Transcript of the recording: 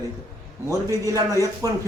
મોરબી જિલ્લાનો એક પણ.